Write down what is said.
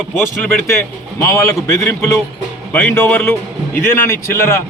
పోస్టులు పెడితే మా వాళ్లకు బెదిరింపులు, బైండ్ ఓవర్లు, ఇదేనా నీ చిల్లర?